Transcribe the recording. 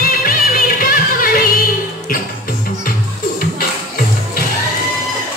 ప్రేమించావని.